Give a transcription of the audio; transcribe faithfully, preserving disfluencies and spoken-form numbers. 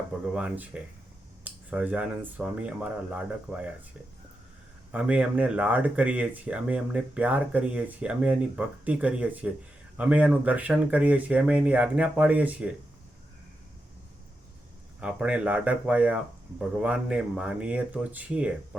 ભગવાન છે. સહજાનંદ સ્વામી અમારા લાડકવાયા છે. અમે એમને લાડ કરીએ છીએ, અમે એમને પ્યાર કરીએ છીએ, અમે એની ભક્તિ કરીએ છીએ, અમે એનું દર્શન કરીએ છીએ, અમે એની આજ્ઞા પાળીએ છીએ. આપણે લાડકવાયા ભગવાનને માનીએ તો છીએ, પણ.